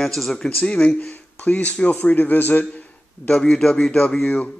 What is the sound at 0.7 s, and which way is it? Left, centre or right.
Speech, left.